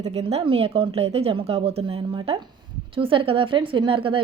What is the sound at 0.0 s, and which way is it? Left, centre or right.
A woman's voice, right.